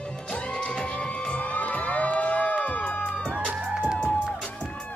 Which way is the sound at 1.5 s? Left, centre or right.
Left.